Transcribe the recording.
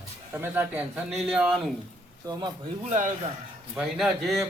તમે તાર ટેન્શન નહીં લેવાનું. તો આમાં ભાઈ હું લાવ્યો તા? ભાઈના જે.